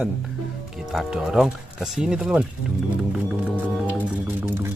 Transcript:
Kita dorong ke sini teman-teman. Dung dung dung dung dung dung dung dung dung dung dung dung.